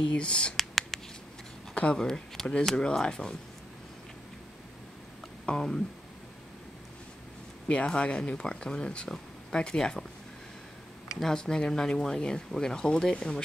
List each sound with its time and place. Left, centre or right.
0.1 s speech: left
0.6 s a sound: centre
2.0 s speech: centre
5.4 s speech: centre
7.6 s speech: left
11.1 s speech: centre